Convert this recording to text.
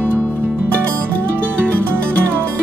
(no speech)